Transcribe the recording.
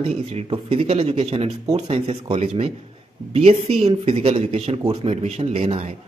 Institute of Physical Education and Sports Sciences college में BSc in physical education course में admission लेना है।